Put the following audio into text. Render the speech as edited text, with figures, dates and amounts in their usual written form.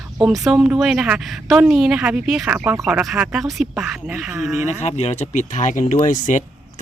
อมส้มด้วยนะคะ ต้นนี้นะคะพี่ๆค่ะกวางขอราคา 90 บาทนะคะ ทีนี้นะครับเดี๋ยวเราจะปิดท้ายกันด้วยเซต